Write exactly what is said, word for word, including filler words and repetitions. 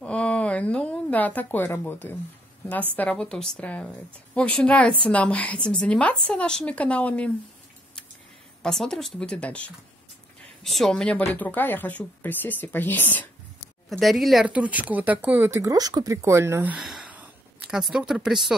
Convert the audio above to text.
Ой, ну да, такой работы. Нас эта работа устраивает. В общем, нравится нам этим заниматься, нашими каналами. Посмотрим, что будет дальше. Все, у меня болит рука, я хочу присесть и поесть. Подарили Артурчику вот такую вот игрушку прикольную. Конструктор присос.